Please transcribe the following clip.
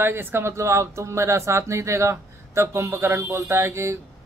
इसका मतलब आप तुम मेरा साथ नहीं देगा। तब कुंभकर्ण बोलता है कि।